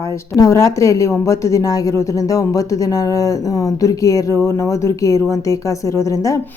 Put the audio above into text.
ಇಷ್ಟ. ನವರಾತ್ರಿಯಲ್ಲಿ 9 ದಿನ ಆಗಿರೋದ್ರಿಂದ 9 ದಿನ ದುರ್ಗೆಯರು, ನವದುರ್ಗೆಯರು ಅಂತ ಏಕಾಸ ಇರೋದ್ರಿಂದ.